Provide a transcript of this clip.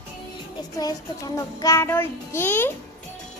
Estoy escuchando Karol G.